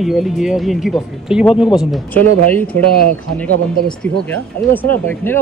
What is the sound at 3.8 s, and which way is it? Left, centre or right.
Speech, centre.